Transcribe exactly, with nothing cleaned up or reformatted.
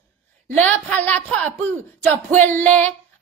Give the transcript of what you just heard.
เลพาลาทอปืจะพวยเล。